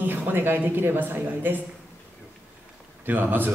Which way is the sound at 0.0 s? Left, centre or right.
Right.